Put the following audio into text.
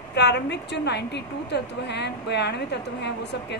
प्रारंभिक जो 92 तत्व हैं, 92 तत्व हैं, वो सब कैसे